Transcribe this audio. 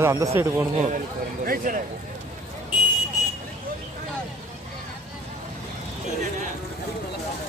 அந்த சைடு போகணுமோ?